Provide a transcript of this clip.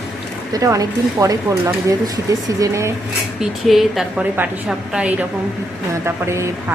তো এটা অনেকদিন পরে করলাম, যেহেতু শীতের সিজনে পিঠে, তারপরে পাটিসাপটা এইরকম, তারপরে।